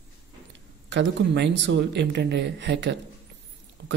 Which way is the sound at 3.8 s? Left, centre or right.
Right.